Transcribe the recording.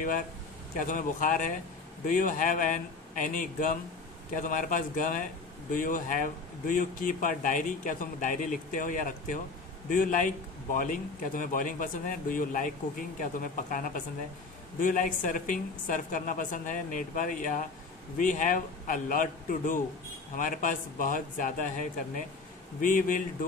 Fever, क्या तुम्हें बुखार है? Do you have any gum, क्या तुम्हारे पास गम है? Do you keep a diary, क्या तुम डायरी लिखते हो या रखते हो? Do you like bowling, क्या तुम्हें बॉलिंग पसंद है? Do you like cooking, क्या तुम्हें पकाना पसंद है? Do you like surfing, surf करना पसंद है नेट पर? या we have a lot to do, हमारे पास बहुत ज़्यादा है करने। We will do.